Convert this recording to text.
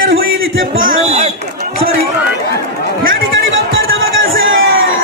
होईल इथे. सॉरी, या ठिकाणी बंपर धमाका असेल.